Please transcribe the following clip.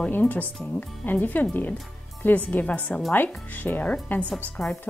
Interesting, and if you did, please give us a like, share, and subscribe to